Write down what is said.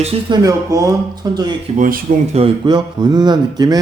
시스템 에어컨 천정에 기본 시공되어 있고요. 은은한 느낌의